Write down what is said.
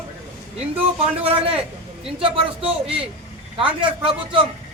హిందూ పండుగలనే కించపరుస్తూ ఈ కాంగ్రెస్ ప్రభుత్వం.